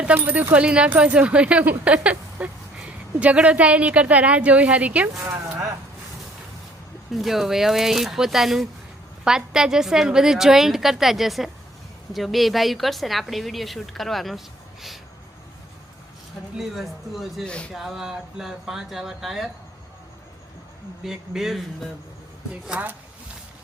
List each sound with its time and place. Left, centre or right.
0.0 s speech: right
7.1 s a woman's voice: centre
16.6 s a woman's voice: centre
17.4 s speech: centre
17.7 s a woman's voice: centre
21.0 s a woman's voice: centre